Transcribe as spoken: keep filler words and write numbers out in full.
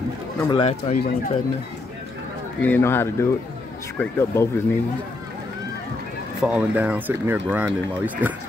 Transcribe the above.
Remember last time he was on the treadmill? He didn't know how to do it. Scraped up both his knees. Falling down, sitting there grinding while he's still.